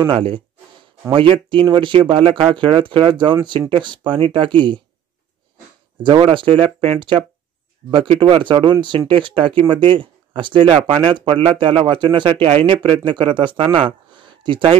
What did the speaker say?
आले. मयत 3 वर्षीय बालक हा खेळत खेळत जाऊन सिंटेक्स पाणी टाकी जवळ असलेल्या पेंटच्या बकेटवर चढून सिंटेक्स टाकीमध्ये असलेल्या पाण्यात पडला. त्याला वाचवण्यासाठी आईने प्रयत्न करत असताना तिचाही.